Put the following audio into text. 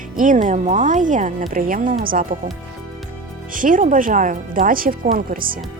І не має неприємного запаху. Щиро бажаю вдачі в конкурсі!